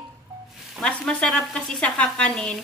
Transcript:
Mas masarap kasi sa kakanin.